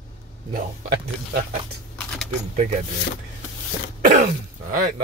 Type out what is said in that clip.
No, I did not. Didn't think I did. All right.